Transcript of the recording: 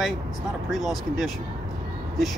It's not a pre-loss condition. This